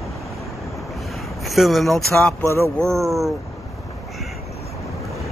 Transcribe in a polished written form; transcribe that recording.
Feeling on top of the world.